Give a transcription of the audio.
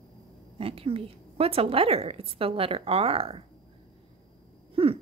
That can be, what's a letter? It's the letter R.